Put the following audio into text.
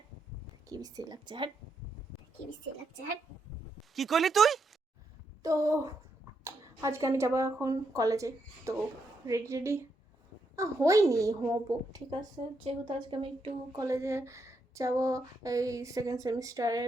কি বিশ্রী লাগছে, হ্যাঁ, কি বিশ্রী লাগছে, হ্যাঁ। কি করলি তুই? তো আজকে আমি যাবো এখন কলেজে। তো রেডি রেডি হয়নি, হবো, ঠিক আছে। যেহেতু আজকে আমি একটু কলেজে যাব এই সেকেন্ড সেমিস্টারের।